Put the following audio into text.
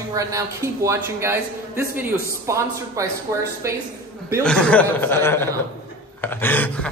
Right now, keep watching, guys. This video is sponsored by Squarespace. Build your website now.